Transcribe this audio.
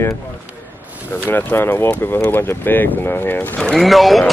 Because we're not trying to walk with a whole bunch of bags in our hands. No.